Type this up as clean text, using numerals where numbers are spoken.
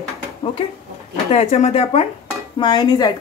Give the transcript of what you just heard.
Okay, आता ह्याच्यामध्ये आपण मायोनीज ॲड.